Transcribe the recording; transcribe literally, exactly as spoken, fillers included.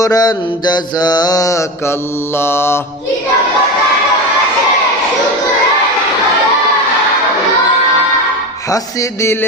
জাযাকাল্লাহ। হাসি দিলে।